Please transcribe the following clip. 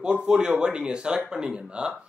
போர்ட்ஃபோலியோவை நீங்க செலக்ட் பண்ணீங்கன்னா